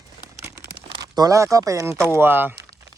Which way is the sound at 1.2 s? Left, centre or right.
Right.